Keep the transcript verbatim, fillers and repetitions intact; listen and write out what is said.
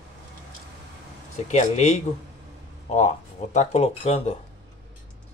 Você que é leigo, ó, vou estar colocando.